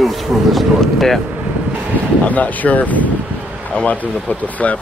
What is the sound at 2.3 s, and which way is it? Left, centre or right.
Speech, left.